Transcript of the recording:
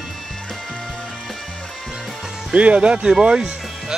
Puis à date, les boys?